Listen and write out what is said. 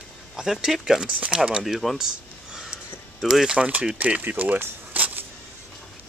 Oh, they have tape guns. I have one of these once. They're really fun to tape people with.